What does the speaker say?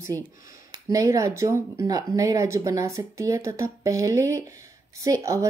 से नए राज्य बना सकती है तथा पहले से।